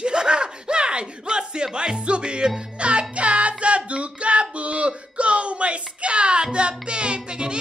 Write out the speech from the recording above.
Ai, você vai subir na casa do Cabu com uma escada bem pequenininha.